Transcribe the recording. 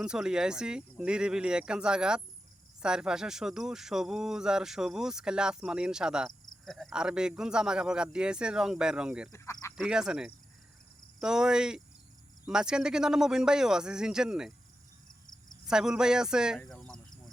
চলি আইছি নিরিবিলি একখান জায়গাত, চারপাশে শুধু সবুজ আর সবুজ, খালি আসমানিন সাদা, আর বেগুন জামা কাপড় গাত দিয়েছে রং বের রঙের, ঠিক আছে নে? তো ওই মাঝখান থেকে কিন্তু মবিন ভাইও আছে, চিনছেন নে? সাইফুল ভাই আছে।